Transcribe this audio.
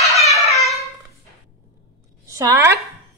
Shark.